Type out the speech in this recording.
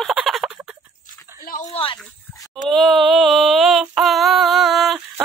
Ilang uwan. Oh, ah.